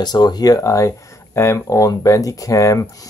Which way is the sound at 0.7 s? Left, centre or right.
Left.